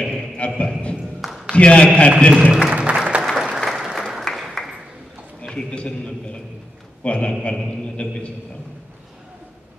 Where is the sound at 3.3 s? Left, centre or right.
Centre.